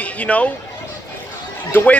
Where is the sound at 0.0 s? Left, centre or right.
Centre.